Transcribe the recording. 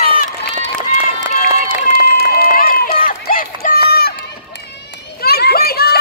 Let's go, sister! Go, Queisha!